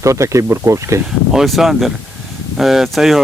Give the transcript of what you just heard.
Хто такий Бурковський? Олександр, це його.